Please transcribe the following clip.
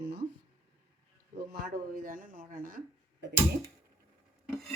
ಇನ್ನು ಮಾಡುವ ವಿಧಾನ ನೋಡೋಣ. ಅದೀನಿ.